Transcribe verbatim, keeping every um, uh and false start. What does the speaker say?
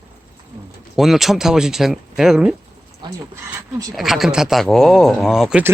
오늘 처음 타보신 차예요, 그러면? 아니요, 가끔씩. 가끔 탔다고. 어, 그래.